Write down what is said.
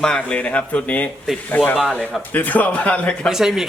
มากเลยนะครับ ชุดนี้ ติดทั่วบ้านเลยครับ ติดทั่วบ้านเลยครับ ไม่ใช่มี